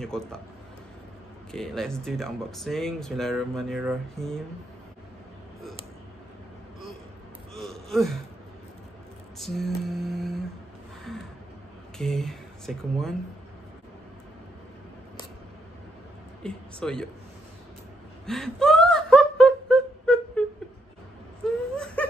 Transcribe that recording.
Kotak. Okay, let's do the unboxing. Bismillahirrahmanirrahim. Okay, second one. Eh, soyok.